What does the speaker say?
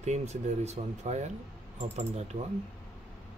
Themes, there is one file, open that one.